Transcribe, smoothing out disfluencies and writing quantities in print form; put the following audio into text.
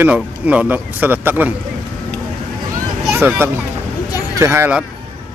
នៅសិតទឹកហ្នឹងសិតទឹកចេះហើយអត់?